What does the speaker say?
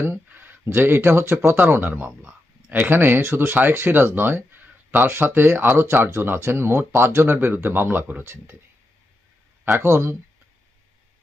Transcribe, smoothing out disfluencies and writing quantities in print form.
যে এটা হচ্ছে প্রতারণার মামলা। এখানে শুধু শায়েখ সিরাজ নয়, তার সাথে আরো চারজন আছেন, মোট পাঁচজনের বিরুদ্ধে মামলা করেছেন তিনি। এখন।